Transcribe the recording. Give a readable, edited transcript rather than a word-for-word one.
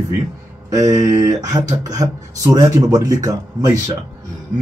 Hivi hata sura yake imebadilika maisha.